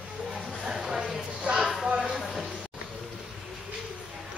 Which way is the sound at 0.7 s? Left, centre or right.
Centre.